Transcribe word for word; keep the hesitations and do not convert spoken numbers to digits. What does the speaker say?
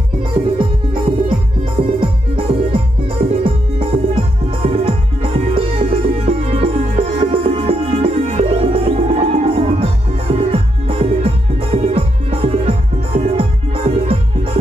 (no speech)